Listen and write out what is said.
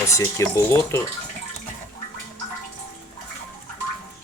Ось яке болото.